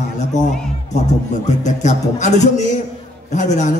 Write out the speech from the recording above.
แล้วก็พรพรหมเมืองเพชรนะครับผมในช่วงนี้ให้เวลา